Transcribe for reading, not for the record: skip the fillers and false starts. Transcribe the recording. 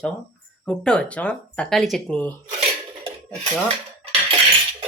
வச்சோம், முட்டை வச்சோம், தக்காளி சட்னி வச்சோம்.